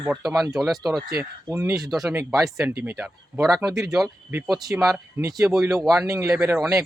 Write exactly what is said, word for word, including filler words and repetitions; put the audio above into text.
বর্তমান জলের স্তর হচ্ছে উনিশ দশমিক বাইশ সেন্টিমিটার। বরাক নদীর জল বিপদসীমার নিচে বইল ওয়ার্নিং লেভেলের অনেক।